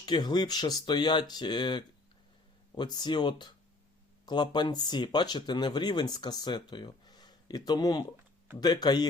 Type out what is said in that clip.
Глибше стоять оці от клапанці. Бачите, не в рівень з касетою. І тому дека їх.